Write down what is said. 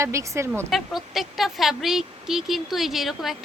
ফ্যাব্রিক্সের মধ্যে প্রত্যেকটা ফ্যাব্রিকই কিন্তু এই যে এরকম একটা।